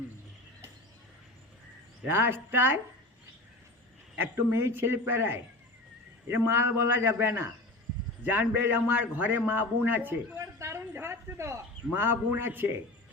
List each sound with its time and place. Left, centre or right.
2.0 s a man's voice: right
4.2 s a man's voice: right
10.3 s a sound: right
10.9 s a man's voice: right